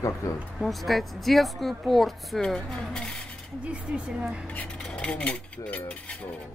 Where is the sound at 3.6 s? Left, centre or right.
Centre.